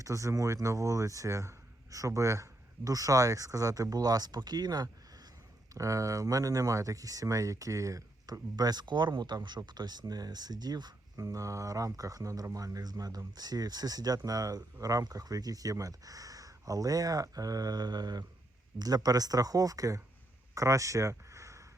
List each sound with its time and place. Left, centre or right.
0.0 s speech: right
5.7 s speech: right
11.2 s speech: right